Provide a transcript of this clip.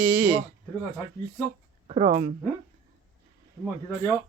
좋아, 들어가 잘 수 있어? 그럼. 응? 좀만 기다려.